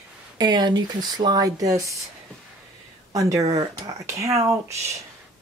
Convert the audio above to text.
And you can slide this under a couch.